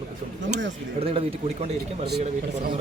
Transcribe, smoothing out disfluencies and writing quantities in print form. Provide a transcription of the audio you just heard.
ഇടതുകൈയുടെ wait കൂടിക്കൊണ്ടേയിരിക്കും, വലതുകൈയുടെ wait കുറഞ്ഞു.